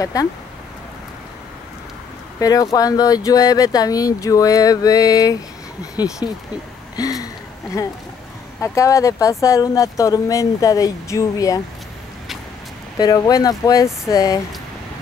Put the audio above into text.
Yucatán. Pero cuando llueve también llueve. Acaba de pasar una tormenta de lluvia. Pero bueno, pues.